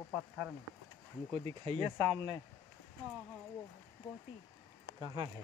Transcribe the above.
वो पत्थर में। हमको दिखाइए। ये सामने। हाँ हाँ, वो है गोटी। कहाँ है?